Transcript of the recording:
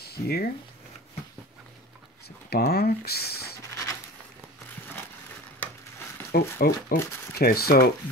Here. It's a box. Oh. Okay, so